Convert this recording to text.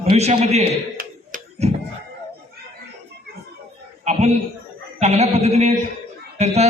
भविष्यामध्ये आपण चांगल्या पद्धतीने त्यांचा.